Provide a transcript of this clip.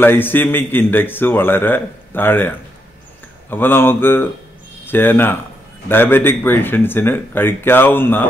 Glycaemic index വളരെ താഴെയാണ്. അപ്പോൾ നമുക്ക് ചേന ഡയബറ്റിക് പേഷ്യൻസിന് കഴിക്കാവുന്ന